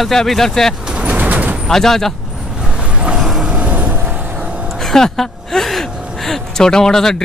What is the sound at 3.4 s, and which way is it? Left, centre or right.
Vehicle, right.